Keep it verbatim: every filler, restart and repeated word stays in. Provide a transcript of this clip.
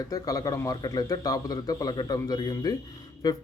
అయితే కలకడ మార్కెట్లో అయితే టాప్ ధర అయితే పలకటం జరిగింది. ఫిఫ్టీ.